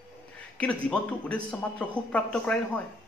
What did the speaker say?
কিন্তু জীৱনটোৰ উদ্দেশ্য মাত্ৰ সুখ প্ৰাপ্ত কৰাই নহয়।